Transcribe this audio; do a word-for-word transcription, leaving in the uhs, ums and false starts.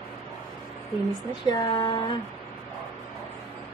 Finish na siya.